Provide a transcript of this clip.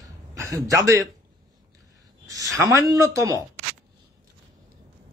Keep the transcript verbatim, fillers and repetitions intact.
যাদের সামান্যতম।